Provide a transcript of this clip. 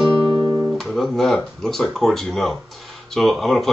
But other than that, it looks like chords you know. So I'm going to play.